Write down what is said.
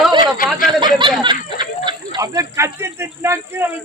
உன்னை பார்த்தாலே தெரியுது. அப்படியே கத்தி திட்டினா கீழே.